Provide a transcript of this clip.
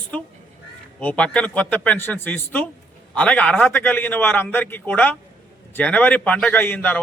ఓ పక్కన కొత్త పెన్షన్స్ ఇస్తూ, అలాగే అర్హత కలిగిన వారందరికీ కూడా జనవరి పండగ అయిన తర్వాత.